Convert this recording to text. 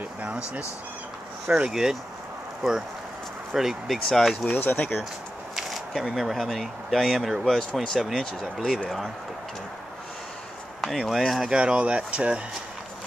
Balanced, and it's fairly good for fairly big size wheels. I think, can't remember how many diameter it was, 27 inches I believe they are. But anyway, I got all that.